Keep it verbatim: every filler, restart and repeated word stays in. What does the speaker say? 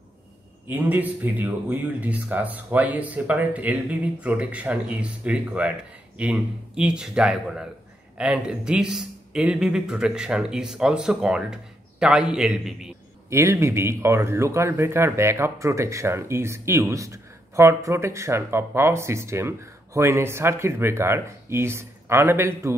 In this video, we will discuss why a separate L B B protection is required in each diagonal, and this L B B protection is also called tie L B B. L B B or local breaker backup protection is used for protection of power system when a circuit breaker is unable to